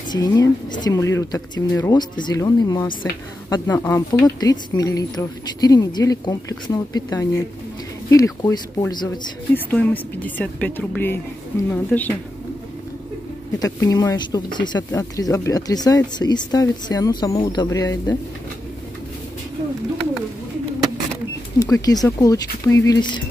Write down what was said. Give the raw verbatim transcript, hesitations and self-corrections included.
Растения стимулирует активный рост зеленой массы. Одна ампула тридцать миллилитров. четыре недели комплексного питания. И легко использовать. И стоимость пятьдесят пять рублей. Надо же. Я так понимаю, что вот здесь от-, отрез-, отрезается и ставится, и оно само удобряет, да? Ну, какие заколочки появились.